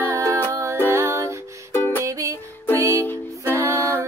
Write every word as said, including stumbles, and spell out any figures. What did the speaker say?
Out loud, maybe we found.